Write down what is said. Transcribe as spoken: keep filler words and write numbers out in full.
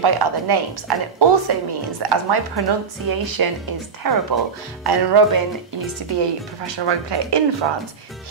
By other names. And it also means that as my pronunciation is terrible and Robin used to be a professional rugby player in France,